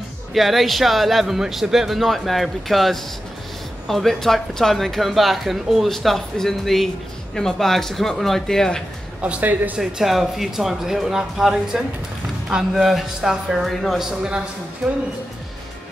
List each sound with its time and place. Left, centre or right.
0.3 s speech: centre
9.2 s a man's voice: right
9.8 s speech: centre